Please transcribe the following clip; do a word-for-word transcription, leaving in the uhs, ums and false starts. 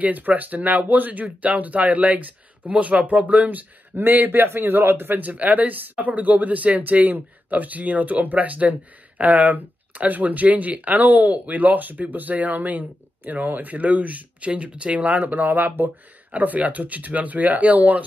Against Preston. Now, was it due down to tired legs for most of our problems? Maybe. I think there's a lot of defensive errors. I'll probably go with the same team that obviously, you know, took on Preston. Um, I just wouldn't change it. I know we lost, and people say, you know what I mean? You know, if you lose, change up the team lineup and all that, but I don't think I'd touch it, to be honest with you. Neil Warnock's